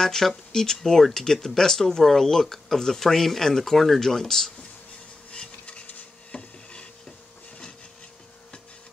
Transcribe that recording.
Match up each board to get the best overall look of the frame and the corner joints.